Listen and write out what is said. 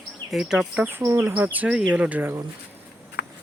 এই টপটা ফুল হচ্ছে ইয়েলো ড্রাগন।